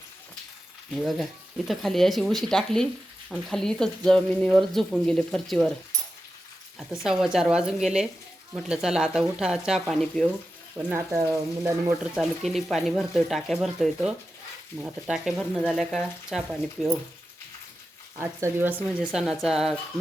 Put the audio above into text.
हे बघा, इथं खाली अशी उशी टाकली आणि खाली इथंच जमिनीवर झोपून गेले फरचीवर. आता 4:15 वाजून गेले. म्हटलं चला आता उठा, चहा पाणी पिऊ. पण आता मुलांनी मोटर चालू केली, पाणी भरतोय, टाक्या भरतोय तो. मग आता टाक्या भरणं झाल्या का चहा पाणी पिऊ. आजचा दिवस म्हणजे सणाचा.